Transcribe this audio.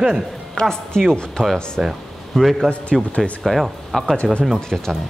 은 카스티요부터였어요. 왜 카스티요부터 했을까요? 아까 제가 설명드렸잖아요.